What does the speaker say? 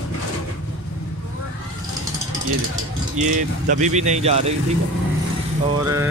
ये देखिए, ये दबी भी नहीं जा रही, ठीक है। और।